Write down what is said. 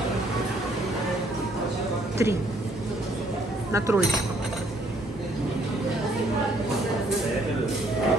3. На троечку.